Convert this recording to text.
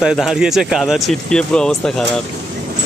তাই দাঁড়িয়েছে কাদা ছিটকিয়ে পুরো অবস্থা খারাপ।